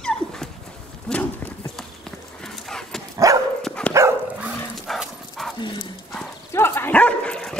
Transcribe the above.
Go.